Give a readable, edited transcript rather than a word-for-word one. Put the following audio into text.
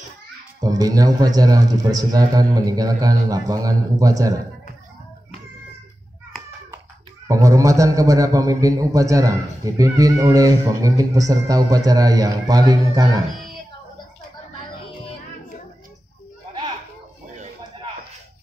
Pembina upacara dipersilakan meninggalkan lapangan upacara. Penghormatan kepada pemimpin upacara dipimpin oleh pemimpin peserta upacara yang paling kanan.